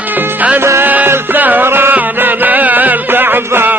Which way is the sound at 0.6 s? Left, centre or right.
Right.